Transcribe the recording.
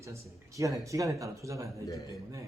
있지 않습니까? 기간에 따른 투자가 있기 때문에.